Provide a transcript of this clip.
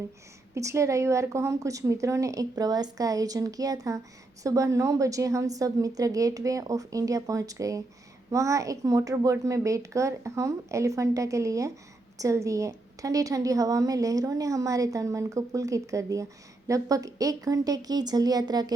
पिछले रविवार को हम कुछ मित्रों ने एक प्रवास का आयोजन किया था। सुबह 9 बजे हम सब मित्र गेटवे ऑफ इंडिया पहुंच गए। वहाँ एक मोटर बोट में बैठकर हम एलिफेंटा के लिए चल दिए। ठंडी ठंडी हवा में लहरों ने हमारे तन मन को पुलकित कर दिया। लगभग एक घंटे की जल यात्रा के।